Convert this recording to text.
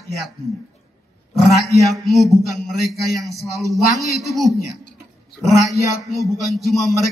Rakyatmu. Rakyatmu bukan mereka yang selalu wangi tubuhnya. Rakyatmu bukan cuma mereka.